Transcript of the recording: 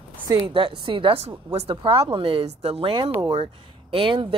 See, that's what the problem is. The landlord and